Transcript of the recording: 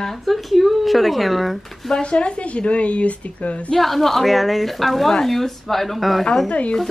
So cute. Show the camera. But Shannon said she don't really use stickers. Yeah, no, I want to use, but I don't buy. I wanted to use.